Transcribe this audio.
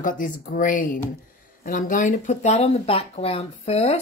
I've got this green, and I'm going to put that on the background first.